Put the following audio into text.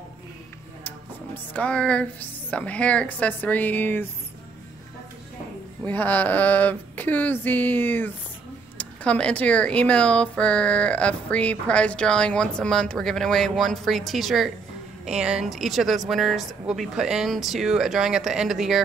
Some scarves, some hair accessories. We have koozies. Come enter your email for a free prize drawing once a month. We're giving away one free t-shirt, and each of those winners will be put into a drawing at the end of the year.